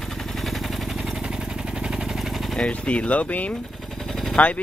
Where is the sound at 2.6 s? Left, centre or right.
Left.